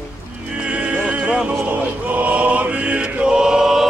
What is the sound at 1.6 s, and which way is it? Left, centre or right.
Choir, right.